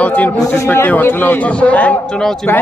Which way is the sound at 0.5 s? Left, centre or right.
Left.